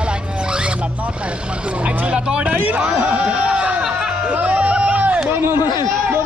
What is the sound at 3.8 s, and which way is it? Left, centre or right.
Music, centre.